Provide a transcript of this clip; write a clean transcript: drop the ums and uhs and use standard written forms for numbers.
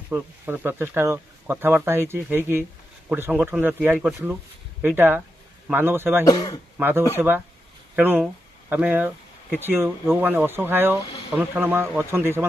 ପ୍ରଚେଷ୍ଟାର କଥାବାର୍ତ୍ତା ହେଇଛି, ହେଇକି ଗୋଟେ ସଂଗଠନ ତିଆରି କରିଥିଲୁ। ଏଇଟା ମାନବ ସେବା ହିଁ ମାଧବ ସେବା। ତେଣୁ ଆମେ କିଛି ଯେଉଁମାନେ ଅସହାୟ ଅନୁଷ୍ଠାନ ଅଛନ୍ତି, ସେମାନେ।